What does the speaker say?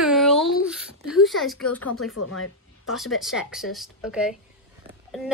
Girls. Who says girls can't play Fortnite? That's a bit sexist, okay?